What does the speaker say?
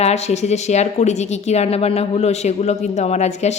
আর শেষে যে শেয়ার করি যে কী কী রান্নাবান্না হলো সেগুলো কিন্তু আমার আজকে আর।